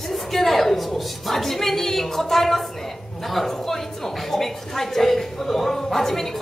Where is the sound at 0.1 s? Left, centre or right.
Centre.